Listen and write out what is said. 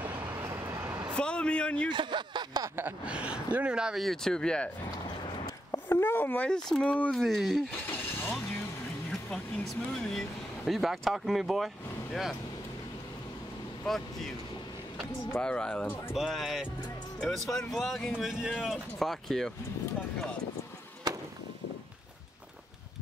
Follow me on YouTube. You don't even have a YouTube yet. Oh no, my smoothie. I told you, bring your fucking smoothie. Are you back talking to me, boy? Yeah. Fuck you. Bye, Rylan. Bye. It was fun vlogging with you. Fuck you. Fuck off.